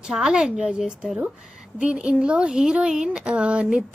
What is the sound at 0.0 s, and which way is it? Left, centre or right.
A woman's voice, centre.